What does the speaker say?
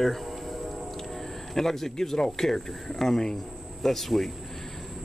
And like I said, it gives it all character. I mean, that's sweet.